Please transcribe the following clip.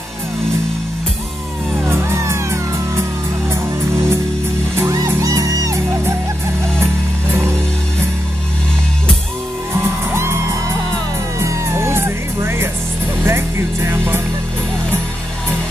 Jose Reyes. Thank you, Tampa.